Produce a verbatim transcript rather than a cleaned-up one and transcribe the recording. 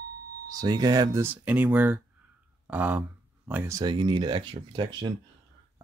So you can have this anywhere. Um, like I said, you need extra protection.